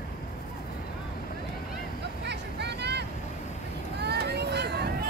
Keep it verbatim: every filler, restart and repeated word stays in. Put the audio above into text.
No pressure, Brenna.